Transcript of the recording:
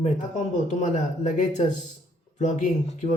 हा कॉम्बो तुम्हाला लगेचच ब्लॉगिंग किंवा.